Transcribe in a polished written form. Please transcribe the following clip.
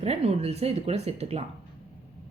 நூடுல்ஸை இது கூட சேர்த்துக்கலாம்.